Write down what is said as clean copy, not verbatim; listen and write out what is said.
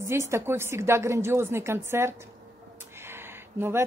Здесь такой всегда грандиозный концерт. Но в